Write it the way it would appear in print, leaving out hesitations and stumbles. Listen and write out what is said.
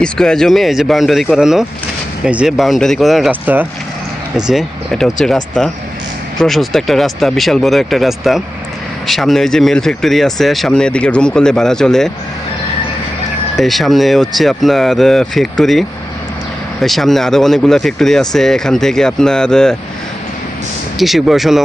Square জমি, এই যে বাউন্ডারি করানো, এই যে বাউন্ডারি করার রাস্তা, এই যে এটা হচ্ছে রাস্তা, প্রশস্ত একটা রাস্তা, বিশাল বড় একটা রাস্তা। সামনে ওই যে মিল ফ্যাক্টরি আছে, সামনে এদিকে রুম করলে ভাড়া চলে। এই সামনে হচ্ছে আপনার ফ্যাক্টরি, এই সামনে আরও অনেকগুলো ফ্যাক্টরি আছে। এখান থেকে আপনার কৃষি গবেষণা।